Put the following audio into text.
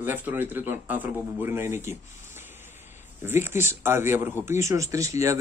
Δεύτερον ή τρίτον άνθρωπο που μπορεί να είναι εκεί. Δείκτης αδιαβροχοποίησεως 3.000.